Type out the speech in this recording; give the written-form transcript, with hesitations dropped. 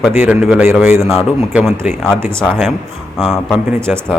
10/2025 నాడు ముఖ్యమంత్రి ఆర్థిక సహాయం పంపిణీ చేస్తారు.